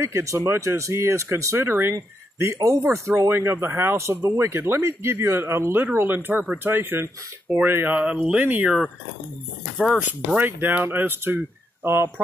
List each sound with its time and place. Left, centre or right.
0.0 s speech: right
10.3 s speech: right